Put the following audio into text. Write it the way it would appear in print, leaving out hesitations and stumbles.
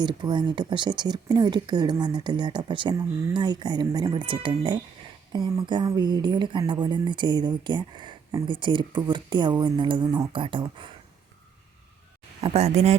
ചെരുപ്പ് വാങ്ങിയിട്ട്. പക്ഷേ ചെരുപ്പിന് ഒരു കേടും വന്നിട്ടില്ല കേട്ടോ. പക്ഷേ നന്നായി കരിമ്പന പിടിച്ചിട്ടുണ്ട്. അപ്പം നമുക്ക് ആ വീഡിയോയിൽ കണ്ട പോലെ ഒന്ന് ചെയ്ത് നോക്കിയാൽ നമുക്ക് ചെരുപ്പ് വൃത്തിയാവുമോ എന്നുള്ളത് നോക്കാം കേട്ടോ. അപ്പോൾ അതിനായിട്ട്.